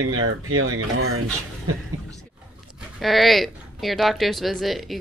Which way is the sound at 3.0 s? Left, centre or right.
Centre.